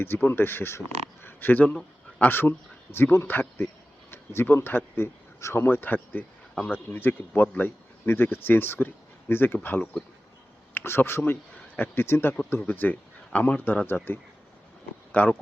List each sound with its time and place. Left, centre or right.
0.3 s speech: left